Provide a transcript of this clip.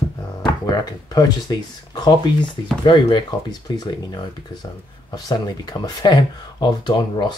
where I can purchase these copies, these very rare copies, please let me know, because I've suddenly become a fan of Don Rosa.